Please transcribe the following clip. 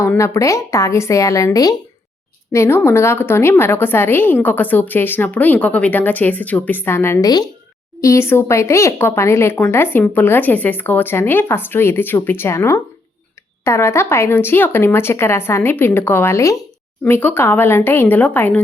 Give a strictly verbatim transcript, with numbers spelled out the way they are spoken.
ఉన్నప్పుడే తాగేసేయాలండి. నేను మునగాకుతోని మరొకసారి ఇంకొక సూప్ చేసినప్పుడు ఇంకొక విధంగా చేసి చూపిస్తానండి. ఈ సూప్ అయితే ఎక్కువ పని లేకుండా సింపుల్గా చేసేసుకోవచ్చని ఫస్ట్ ఇది చూపించాను. తర్వాత పైనుంచి ఒక నిమ్మ చెక్క రసాన్ని పిండుకోవాలి. మీకు కావాలంటే ఇందులో పైనుంచి.